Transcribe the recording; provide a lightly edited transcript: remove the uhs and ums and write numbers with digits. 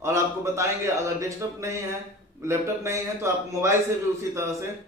और आपको बताएंगे अगर डेस्कटॉप नहीं है, लैपटॉप नहीं है तो आप मोबाइल से भी उसी तरह से।